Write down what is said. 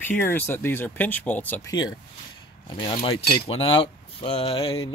Appears that these are pinch bolts up here. I mean, I might take one out if I